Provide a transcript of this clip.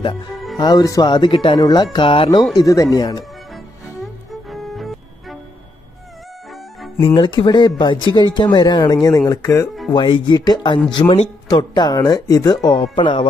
ആ ഒരു സ്വാദ് കിട്ടാനുള്ള കാരണവും ഇത് തന്നെയാണ്. നിങ്ങൾക്കിവിടെ ബജി കഴിക്കാൻ വരാണെങ്കിൽ നിങ്ങൾക്ക് വൈകിട്ട് 5 മണി തൊട്ടാണ് ഇത് ഓപ്പൺ ആവുക.